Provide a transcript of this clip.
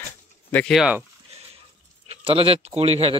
ଦେଖିବା ଆଉ। ଚାଲ ଯେ କୋଳି ଖାଇତେ।